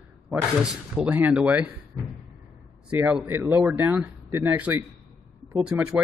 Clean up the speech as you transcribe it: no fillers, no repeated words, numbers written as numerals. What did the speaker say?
Watch this. Pull the hand away. See how it lowered down? Didn't actually pull too much weight.